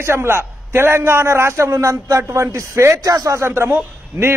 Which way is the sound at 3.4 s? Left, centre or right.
Right.